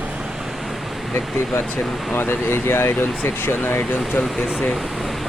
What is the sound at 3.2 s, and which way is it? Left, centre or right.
Speech, left.